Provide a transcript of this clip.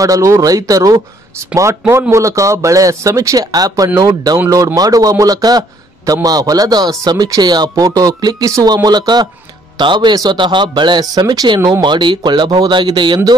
ಮಾಡಲು ರೈತರು ಸ್ಮಾರ್ಟ್ಫೋನ್ ಮೂಲಕ ಬೆಳೆ ಸಮೀಕ್ಷೆ ಆಪ್ ಅನ್ನು ಡೌನ್ಲೋಡ್ ಮಾಡುವ ಮೂಲಕ ತಮ್ಮ ಹೊಲದ ಸಮೀಕ್ಷೆಯ ಫೋಟೋ ಕ್ಲಿಕ್ಕಿಸುವ ಮೂಲಕ ತಾವೇ ಸ್ವತಃ ಬೆಳೆ ಸಮೀಕ್ಷೆಯನ್ನು ಮಾಡಿಕೊಳ್ಳಬಹುದಾಗಿದೆ ಎಂದು.